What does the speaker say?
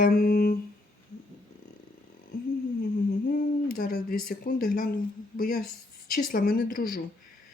Зараз 2 секунди гляну, бо я з числами не дружу.